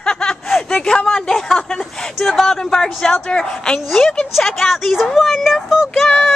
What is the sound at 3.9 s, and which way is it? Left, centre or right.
Speech, centre.